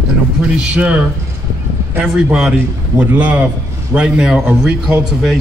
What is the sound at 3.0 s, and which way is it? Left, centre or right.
Speech, right.